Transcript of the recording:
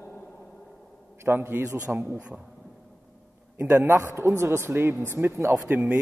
Stand Jesus am Ufer. In der Nacht unseres Lebens, mitten auf dem Meer.